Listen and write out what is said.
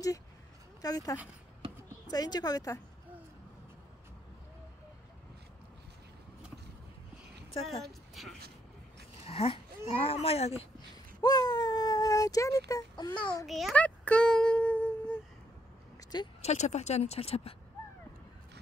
인지 저기 타. 자, 인지 거기 타. 자, 타. 아, 엄마 여기. 와, 재밌다. 엄마 여기요? 까꾸. 그치? 잘 잡아, 자는 잘 잡아.